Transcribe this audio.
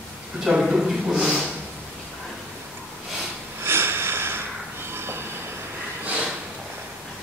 Acako tuc cukul.